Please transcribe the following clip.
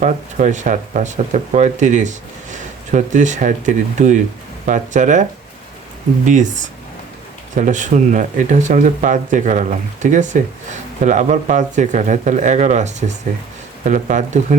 5 6 7, 5 7 35, 36, 37, 2, 5 4 20, তাহলে 0। এটা হচ্ছে আমাদের 5 দিয়ে কাটালাম, ঠিক আছে। তাহলে আবার 5 দিয়ে কাটায়, তাহলে 11 আসতেছে, তাহলে 5 দুগুণে।